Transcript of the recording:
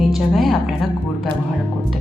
এই জায়গায় আপনারা গুড় ব্যবহার করতে।